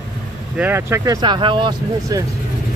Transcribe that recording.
Yeah, check this out, how awesome this is.